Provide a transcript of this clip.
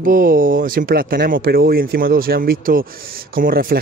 Siempre las tenemos, pero hoy encima de todo se han visto como reflejadas.